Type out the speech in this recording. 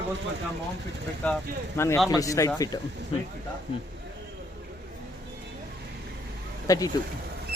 ಬೇಕಾ, ma'am fit ಬೇಕಾ? ನನಗೆ actually straight fit. 32.